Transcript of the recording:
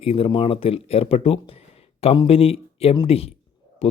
ഈ നിർമ്മാണത്തിൽ ഏർപ്പെട്ടു. Company MD.